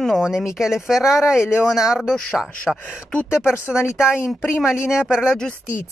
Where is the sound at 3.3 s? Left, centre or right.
Left.